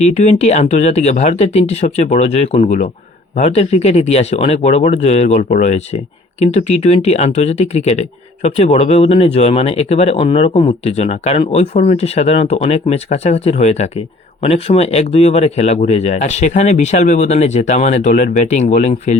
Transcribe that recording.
টি-20 আন্তর্জাতিকে ভারতের তিনটি সবচেয়ে বড় জয় কোনগুলো? ভারতের ক্রিকেট ইতিহাসে অনেক বড় বড় জয়ের গল্প রয়েছে, কিন্তু টি-20 আন্তর্জাতিক ক্রিকেটে সবচেয়ে বড় ব্যবধানে জয় মানে একেবারে অন্যরকম উত্তেজনা। কারণ ওই ফরম্যাটে সাধারণত অনেক ম্যাচ কাছাকাছির হয়ে থাকে, অনেক সময় 1-2 ওভারে খেলা ঘুরে যায়। আর সেখানে বিশাল ব্যবধানে জেতা মানে দলের ব্যাটিং, বোলিং,